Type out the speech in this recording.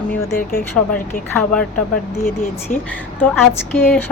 আমি ওদেরকে সবাইকে খাবার টাবার দিয়ে দিয়েছি। তো আজকে।